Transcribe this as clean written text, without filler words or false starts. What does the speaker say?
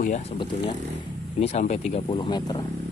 Ya sebetulnya. Ini sampai 30 meter.